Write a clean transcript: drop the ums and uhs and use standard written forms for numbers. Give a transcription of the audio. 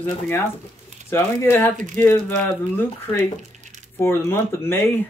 There's nothing else. So I'm gonna have to give the Loot Crate for the month of May.